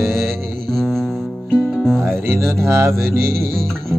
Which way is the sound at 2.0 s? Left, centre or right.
Right.